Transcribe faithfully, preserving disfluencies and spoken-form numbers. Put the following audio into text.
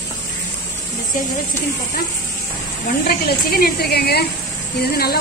இந்த ஸ்டேஜில் சிக்கன் போட்டேன். ஒன்றரை கிலோ சிக்கன் எடுத்திருக்கேங்க. இது வந்து நல்லா.